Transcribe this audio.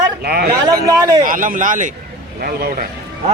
लालम लाल आहे. लालम लाल आहे. लाल बावडा.